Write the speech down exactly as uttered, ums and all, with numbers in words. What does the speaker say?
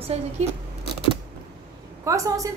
Vocês aqui. Quais são os